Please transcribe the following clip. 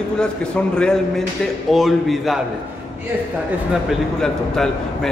Películas que son realmente olvidables. Y esta es una película totalmente.